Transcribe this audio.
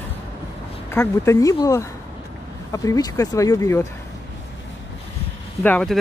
Как бы то ни было, а привычка свое берет. Да, вот это.